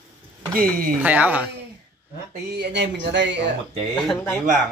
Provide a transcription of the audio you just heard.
Gì? Thay áo hả? Tí anh em mình ở đây. Một chỉ vàng.